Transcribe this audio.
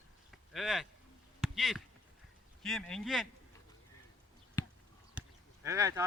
Evet. Git. Kim? Engin. Evet.